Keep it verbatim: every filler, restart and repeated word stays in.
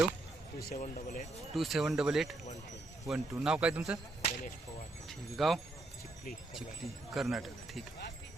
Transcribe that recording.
Two seven double eight. Two seven double eight. One two. One two. नाव काय तुमचं? गणेश पवार. ठीक आहे. गाव? चिखली. चिखली, कर्नाटक. ठीक आहे.